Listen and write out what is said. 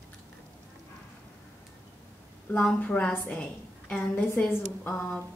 Long press A, and this is.